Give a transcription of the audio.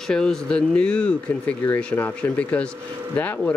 Chose the new configuration option because that would